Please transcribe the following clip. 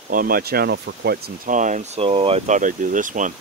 on my channel for quite some time, so I thought I'd do this one.